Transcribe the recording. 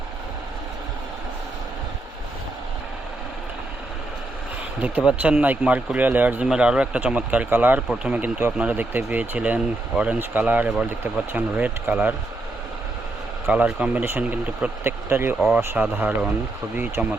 দেখতে পাচ্ছেন Naik Mercurial air জুমের আরও একটা চমৎকার কালার। প্রথমে কিন্তু আপনারা দেখতে পেয়েছিলেন অরেঞ্জ কালার, এবার দেখতে পাচ্ছেন red colour. Colour combination কিন্তু প্রত্যেকটারই অসাধারণ, খুবই চমৎকার।